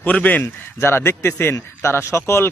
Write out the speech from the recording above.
করবেন, যারা দেখতেছেন তারা সকল।